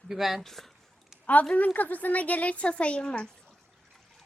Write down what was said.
Güven. Abimin kafasına gelirse sayılmaz.